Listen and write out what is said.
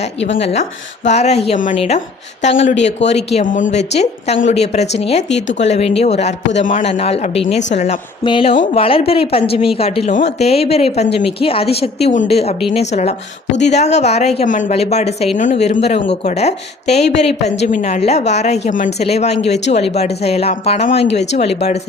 இவங்கெல்லாம் வாராகி அம்மனிடம் தங்களுடைய கோரிக்கையை முன் வச்சு தங்களுடைய பிரச்சனையை தீர்த்து கொள்ள வேண்டிய ஒரு அற்புதமான நாள் அப்படின்னே சொல்லலாம். மேலும் வளர்பிறை பஞ்சமி காட்டிலும் தேய்பிறை பஞ்சமிக்கு அதிசக்தி உண்டு அப்படின்னே சொல்லலாம். புதிதாக வாராகி அம்மன் வழிபாடு செய்யணும்னு விரும்புகிறவங்க கூட தேய்பிறை பஞ்சமி நாளில் வாராகி அம்மன் சிலை வாங்கி வச்சு வழிபாடு செய்யலாம், பணம் வாங்கி வச்சு வழிபாடு.